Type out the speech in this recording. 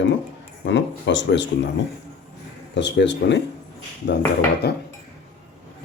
మనం పసుపు వేసుకుందాము. పసుపు వేసుకొని దాని తర్వాత.